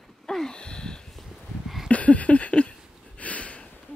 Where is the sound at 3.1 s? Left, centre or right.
Left.